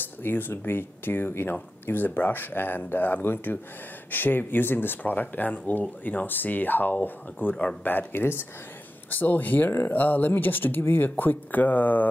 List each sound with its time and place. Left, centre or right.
0.2 s speech: left